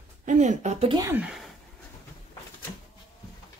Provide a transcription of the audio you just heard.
And then up again.